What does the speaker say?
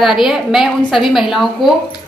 आ रही है। मैं उन सभी महिलाओं को।